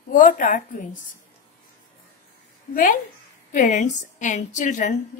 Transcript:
What are twins? When parents and children